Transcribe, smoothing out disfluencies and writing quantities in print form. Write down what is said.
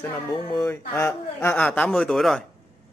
Sinh năm 40. 80 tuổi rồi.